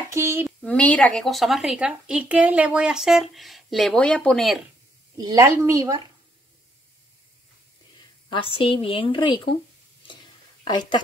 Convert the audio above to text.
Aquí, mira qué cosa más rica. ¿Y qué le voy a hacer? Le voy a poner el almíbar, así bien rico, a estas.